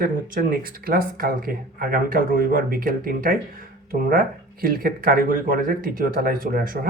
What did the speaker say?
হচ্ছে next class কালকে, আগামীকাল রবিবার বিকেল 3টায় তোমরা খিলক্ষেত কারিগরি কলেজের তৃতীয় তলায় চলে আসো। হ্যাঁ।